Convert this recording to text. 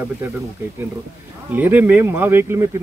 తిరగడానికి ఒక టెండర్, లేదే మేము మా వెహికల్ మీద.